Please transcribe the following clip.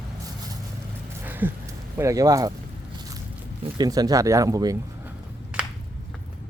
ไม่อยากจะว่า มันเป็นสัญชาตญาณของผมเอง